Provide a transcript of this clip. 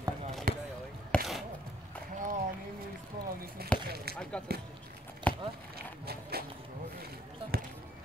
A, nije mi ispalo, nisam. Aj kad sam. A?